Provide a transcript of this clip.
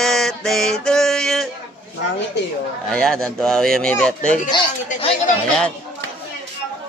Birthday to you. Nakangiti, oh. Ayan, tanto awi may birthday. Ayan.